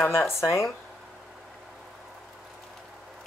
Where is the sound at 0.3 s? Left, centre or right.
Left.